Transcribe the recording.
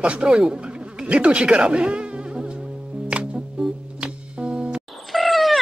Построю летучий корабль.